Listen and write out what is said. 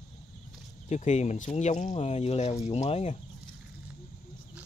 Trước khi mình xuống giống dưa leo vụ mới nha.